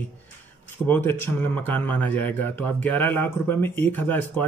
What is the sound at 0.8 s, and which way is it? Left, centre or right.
Speech, centre.